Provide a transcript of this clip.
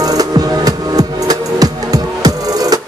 (no speech)